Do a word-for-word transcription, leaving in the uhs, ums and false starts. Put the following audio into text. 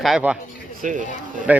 ขายพอ ซื้อ ได้